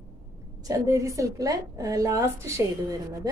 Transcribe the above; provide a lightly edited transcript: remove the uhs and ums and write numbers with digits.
Chanderi സിൽക്കിലെ last shade വരുന്നത്.